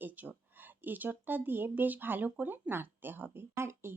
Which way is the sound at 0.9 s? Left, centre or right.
Right.